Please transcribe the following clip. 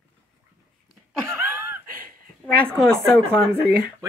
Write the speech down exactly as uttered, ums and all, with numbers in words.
Rascal is so clumsy.